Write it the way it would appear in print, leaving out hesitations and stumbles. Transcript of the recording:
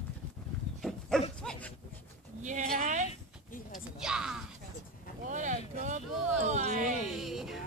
Yes. He has Yes. What a good boy.